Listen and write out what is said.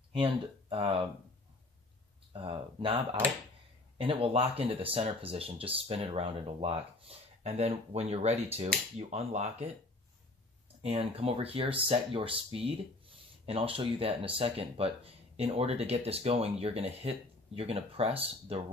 Hand knob out, and it will lock into the center position. Just spin it around and it'll lock. And then when you're ready to, you unlock it and come over here, set your speed, and I'll show you that in a second. But in order to get this going, you're gonna press the